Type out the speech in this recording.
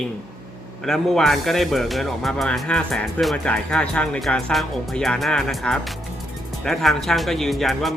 และเมื่อวานก็ได้เบิกเงินออกมาประมาณ 500,000เพื่อมาจ่ายค่าช่างในการสร้างองค์พญานาคนะครับ และทางช่างก็ยืนยันว่า